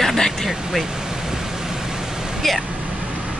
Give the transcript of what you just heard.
Back there. Wait. Yeah.